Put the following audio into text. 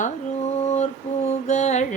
ஆரூர் புகழ.